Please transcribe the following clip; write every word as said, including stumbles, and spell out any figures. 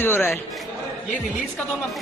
हो रहा है? ये रिलीज का तो हम आपको।